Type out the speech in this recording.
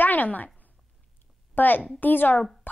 Dynomite. But these are